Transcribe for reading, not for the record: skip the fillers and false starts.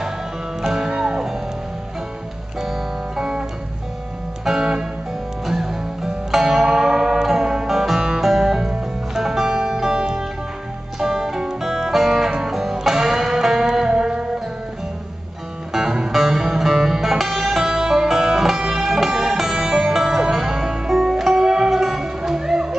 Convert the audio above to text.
(no speech)